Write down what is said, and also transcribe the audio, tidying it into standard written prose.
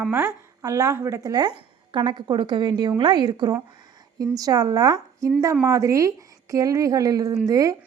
நாம் அல்லாஹ்விடத்தில் கணக்கு கொடுக்க வேண்டியவங்களாக இருக்கிறோம். இன்ஷா அல்லாஹ் இந்த மாதிரி கேள்விகளிலிருந்து.